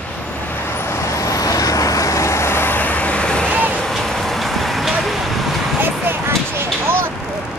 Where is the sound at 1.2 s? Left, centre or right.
Left; by 3.5 s centre.